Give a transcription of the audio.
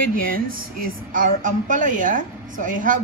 Ingredients is our ampalaya. So I have